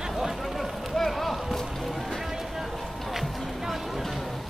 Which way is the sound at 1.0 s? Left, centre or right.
Centre.